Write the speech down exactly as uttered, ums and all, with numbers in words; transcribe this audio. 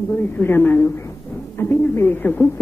De su llamado. Apenas me desocupe.